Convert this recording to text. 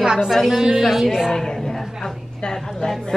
Yeah.